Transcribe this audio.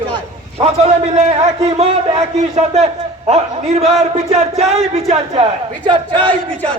সকলে মিলে একই মত, একই সাথে নির্ভয়ার বিচার চাই, বিচার চাই, বিচার চাই, বিচার।